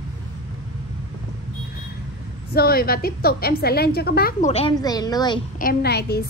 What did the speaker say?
Rồi và tiếp tục em sẽ lên cho các bác một em giày lười. Em này thì